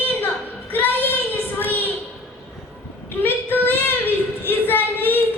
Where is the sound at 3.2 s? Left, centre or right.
Left.